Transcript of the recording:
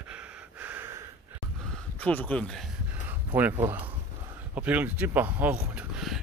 추워 죽겠는데. 보내, 보라. 아, 배경 찐빵. 아우.